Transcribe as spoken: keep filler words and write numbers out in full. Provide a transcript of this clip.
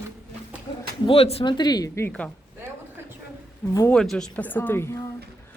Вот, смотри, Вика. Да я вот хочу. Вот же ж, посмотри. Ага.